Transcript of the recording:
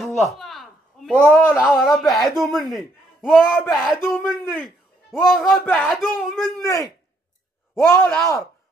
الله والعار بعدوا مني وبعدوا مني وبعدوا مني والعار.